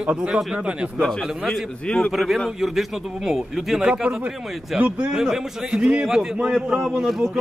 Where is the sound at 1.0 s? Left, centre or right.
Centre.